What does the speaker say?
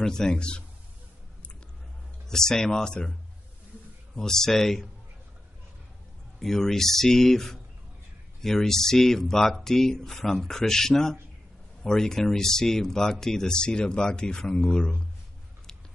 Things. The same author will say, you receive bhakti from Krishna, or you can receive bhakti, the seed of bhakti from Guru.